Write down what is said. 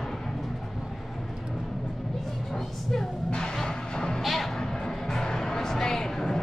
Stand.